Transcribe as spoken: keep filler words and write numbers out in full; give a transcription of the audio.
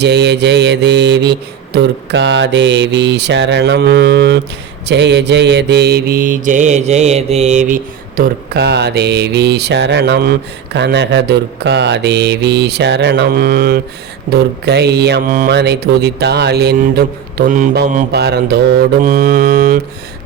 ஜெய ஜெய தேவி துர்கா தேவி சரணம். ஜெய ஜெய தேவி ஜெய ஜெய தேவி துர்கா தேவி சரணம். கனக துர்கா தேவி சரணம். துர்க்கை அம்மனை துதித்தால் என்றும் துன்பம் பறந்தோடும்.